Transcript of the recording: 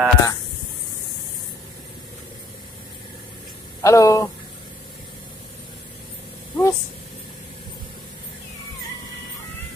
Halo. Terus.